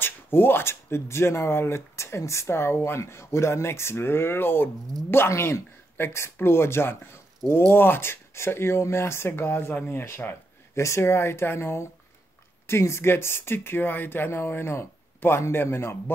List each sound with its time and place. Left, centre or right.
0.0 s speech: left